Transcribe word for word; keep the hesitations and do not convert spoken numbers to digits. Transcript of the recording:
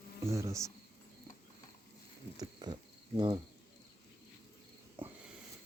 Зараз така. На.